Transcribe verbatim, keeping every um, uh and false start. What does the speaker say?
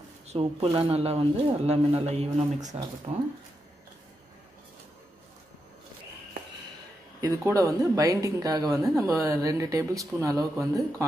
So உப்புலாம் நல்லா வந்து எல்லாமே நல்லா ஈவனாக மிக்ஸ் ஆகட்டும். இது கூட வந்து பைண்டிங்காக வந்து நம்ம ரெண்டு டேபிள் ஸ்பூன் அளவுக்கு வந்து.